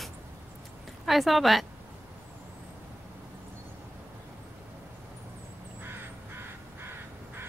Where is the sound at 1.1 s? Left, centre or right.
Centre.